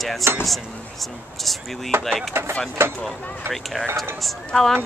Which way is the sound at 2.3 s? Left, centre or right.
Right.